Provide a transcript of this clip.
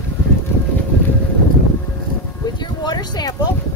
With your water sample.